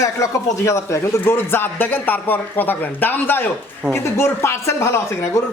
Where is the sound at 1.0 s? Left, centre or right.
Left.